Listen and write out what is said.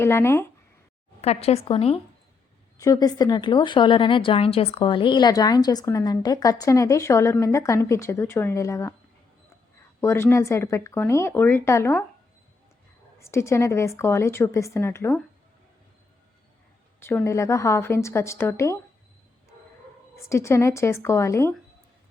ఇలానే కట్ చేసుకొని చూపిస్తున్నట్లు షోల్డర్ అనేది జాయిన్ చేసుకోవాలి. ఇలా జాయిన్ చేసుకున్నదంటే ఖర్చు అనేది షోల్డర్ మీద కనిపించదు. చూడండి, ఇలాగా ఒరిజినల్ సైడ్ పెట్టుకొని ఉల్టాలో స్టిచ్ అనేది వేసుకోవాలి చూపిస్తున్నట్లు. చూడండి, ఇలాగా హాఫ్ ఇంచ్ ఖర్చుతోటి స్టిచ్ అనేది చేసుకోవాలి.